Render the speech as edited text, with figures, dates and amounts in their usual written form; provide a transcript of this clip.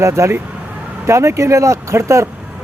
झाली. त्यानं केलेला खडतर.